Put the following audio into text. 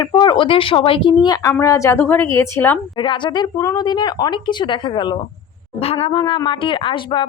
এরপর ওদের সবাইকে নিয়ে আমরা জাদুঘরে গিয়েছিলাম। রাজাদের পুরোনো দিনের অনেক কিছু দেখা গেল। ভাঙা ভাঙা মাটির আসবাব।